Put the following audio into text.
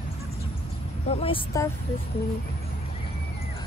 Brought my stuff with me.